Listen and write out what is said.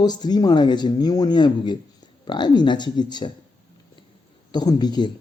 ও স্ত্রী মারা গেছে নিউমোনিয়ায় ভুগে, প্রায় বিনা চিকিৎসায়। তখন বিকেল।